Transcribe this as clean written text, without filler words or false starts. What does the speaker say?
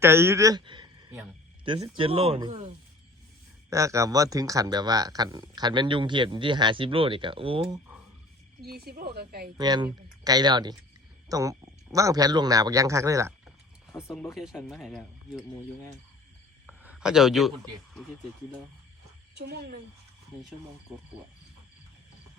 ไกลอยู่เด้ อิหยัง 77 โลนี่ ถ้ากับว่าถึงขันแบบว่าขันแม่นยุงเทียบที่50 โลนี่ก็โอ้ 20 โลก็ไกล แม่นไกลแล้วนี่ ต้องวางแผนล่วงหน้าบางอย่างคักเลยล่ะ เขาส่ง location มาให้แล้วอยู่หมู่อยู่งาน เขาจะอยู่ คุณเจ อยู่ที่7 กิโล ชั่วโมงหนึ่ง 1 ชั่วโมงกว่าๆ